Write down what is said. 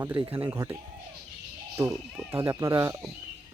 আমাদের এখানে ঘটে। তো তাহলে আপনারা।